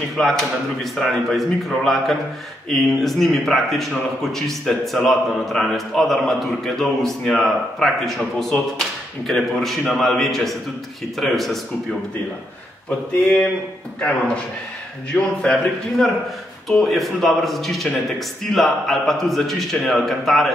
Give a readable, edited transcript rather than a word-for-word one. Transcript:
Vlaken, na drugi strani pa iz mikrovlaken in z njimi praktično lahko čistite celotno notranjost, od armaturke do usnja, praktično povsod, in ker je površina malo večja, se tudi hitreje vse skupaj obdela. Potem, kaj imamo še? Gyeon Fabric Cleaner, to je ful dobro za čiščenje tekstila ali pa tudi za čiščenje alkantare.